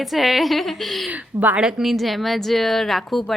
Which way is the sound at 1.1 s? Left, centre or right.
Right.